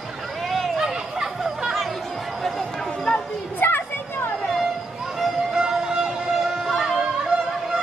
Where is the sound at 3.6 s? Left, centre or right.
Left.